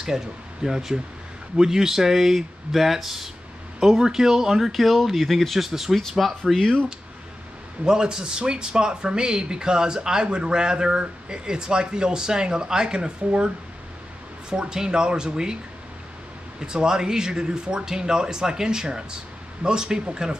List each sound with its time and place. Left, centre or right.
0.0 s speech: centre
5.7 s speech: centre
7.8 s speech: centre
14.5 s speech: centre
16.5 s speech: centre